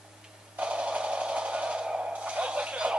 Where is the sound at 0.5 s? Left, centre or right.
Right.